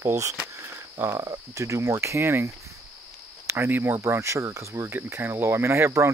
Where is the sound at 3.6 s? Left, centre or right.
Right.